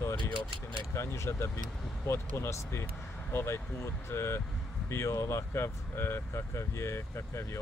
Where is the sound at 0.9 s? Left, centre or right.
Left.